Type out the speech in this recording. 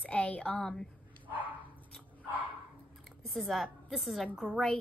This is a great